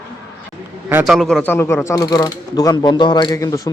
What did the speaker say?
হ্যাঁ, চালু করো, চালু করো, চালু করো। দোকান বন্ধ হওয়ার আগে কিন্তু।